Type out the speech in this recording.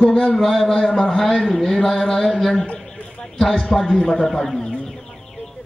Sokongan rakyat-rakyat marhaen ini, rakyat-rakyat yang kais pagi makan pagi ini.